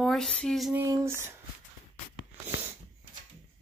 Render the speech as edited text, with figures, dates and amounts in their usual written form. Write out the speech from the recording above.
More seasonings.